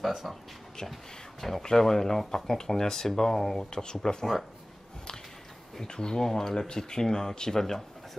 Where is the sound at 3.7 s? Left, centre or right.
Left.